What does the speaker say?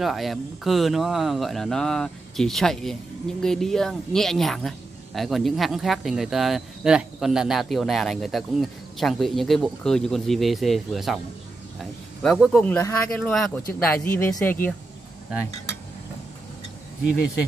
Loại cơ nó gọi là nó chỉ chạy những cái đĩa nhẹ nhàng thôi. Đấy, còn những hãng khác thì người ta đây này, con Nationa này người ta cũng trang bị những cái bộ cơ như con JVC vừa xong. Đấy. Và cuối cùng là hai cái loa của chiếc đài JVC kia. Đây, JVC.